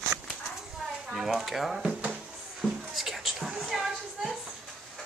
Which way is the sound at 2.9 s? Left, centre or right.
Centre.